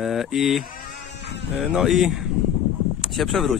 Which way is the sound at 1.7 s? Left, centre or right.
Centre.